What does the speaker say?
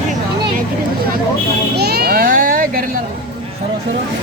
এই গাড়ি। সরো সরো।